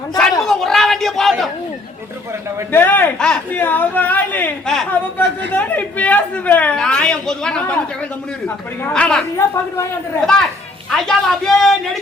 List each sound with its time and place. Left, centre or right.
0.2 s a sound: centre
2.7 s speech: left
3.2 s a man's voice: centre
3.5 s speech: left
4.6 s speech: centre
4.9 s a man's voice: left
8.9 s a man's voice: centre
10.2 s a man's voice: centre